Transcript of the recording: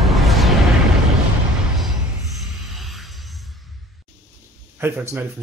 Hey folks, Matty from